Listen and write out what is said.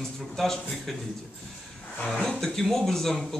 Инструктаж, приходите. Ну, таким образом.